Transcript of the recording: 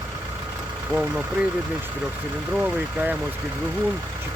Повнопривідний, чотирьохциліндровий, КМовський двигун.